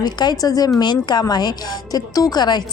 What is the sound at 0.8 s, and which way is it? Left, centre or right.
Speech, left.